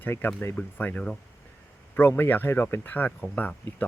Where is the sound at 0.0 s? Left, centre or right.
Left.